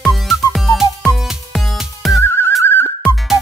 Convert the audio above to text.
(no speech)